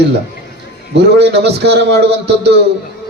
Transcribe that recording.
ಇಲ್ಲ. ಗುರುಗಳಿಗೆ ನಮಸ್ಕಾರ ಮಾಡುವಂಥದ್ದು.